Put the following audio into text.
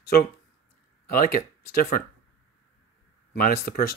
So I like it. It's different. Minus the personal.